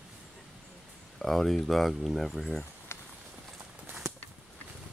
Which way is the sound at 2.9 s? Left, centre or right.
Left.